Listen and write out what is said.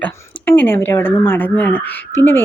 അങ്ങനെ അവരവിടെ നിന്ന് മടങ്ങുകയാണ്. പിന്നെ.